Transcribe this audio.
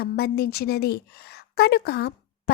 సంబంధించినది కనుక.